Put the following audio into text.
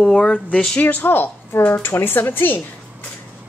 For this year's haul for 2017.